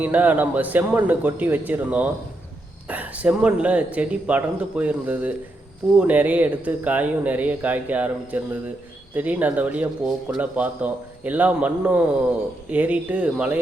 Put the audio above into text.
நம்ம செம்மண் கொட்டி வச்சுருந்தோம். செம்மண்ணில் செடி படர்ந்து போயிருந்தது. பூ நிறைய எடுத்து காயும் நிறைய காய்க்க ஆரம்பிச்சிருந்தது. திடீர்னு அந்த வழியாக போகக்குள்ள பார்த்தோம், எல்லா மண்ணும் ஏறிட்டு மழை.